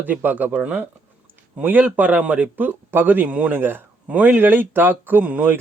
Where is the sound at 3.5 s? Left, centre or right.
Right.